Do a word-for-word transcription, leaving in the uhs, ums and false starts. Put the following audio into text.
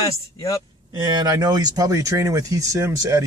Yep. And I know he's probably training with Heath Sims at